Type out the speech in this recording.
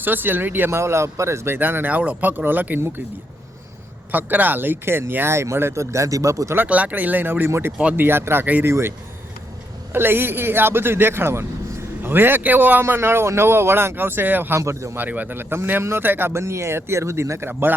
Social મીડિયામાં ઓલા પરેશભાઈ ધાનાને આવડો ફકરો લખીને મૂકી દે. ફકરા લખે ન્યાય મળે તો જ ગાંધી બાપુ થોડાક લાકડી લઈને આવડી મોટી પદ યાત્રા કરી હોય. એટલે એ આ બધું દેખાડવાનું. હવે કેવો આમાં નવો નવો વળાંક આવશે, સાંભળજો મારી વાત. એટલે તમને એમ ન થાય કે આ બંને અત્યાર સુધી નકરા બળા.